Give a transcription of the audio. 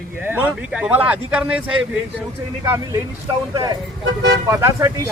मग तुम्हाला अधिकार नाही साहेब. हे शिवसैनिक आम्ही लई निष्ठावंत आहे पदासाठी.